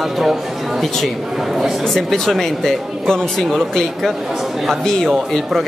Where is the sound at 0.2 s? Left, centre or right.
Centre.